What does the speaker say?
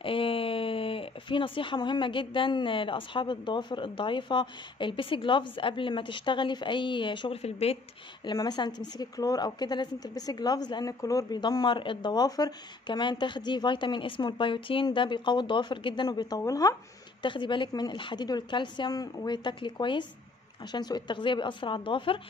في نصيحة مهمة جدا لأصحاب الضوافر الضعيفة، البسي gloves قبل ما تشتغلي في أي شغل في البيت. لما مثلا تمسكي كلور أو كده لازم تلبسي gloves لأن الكلور بيدمر الضوافر. كمان تاخدي فيتامين اسمه البيوتين، ده بيقوي الضوافر جدا وبيطولها. تاخدي بالك من الحديد والكالسيوم وتاكلي كويس عشان سوء التغذية بيأثر على الضوافر.